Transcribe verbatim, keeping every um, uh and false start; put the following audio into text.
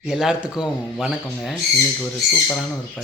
எல்லாத்துக்கும் வணக்கங்க. இன்றைக்கி ஒரு சூப்பரான ஒரு.